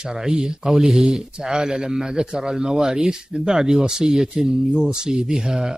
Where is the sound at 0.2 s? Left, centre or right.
Centre.